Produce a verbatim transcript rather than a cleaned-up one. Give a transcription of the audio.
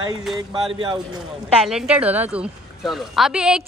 एक बार भी आउट नहीं हुआ. टैलेंटेड हो ना तुम. चलो. अभी एक.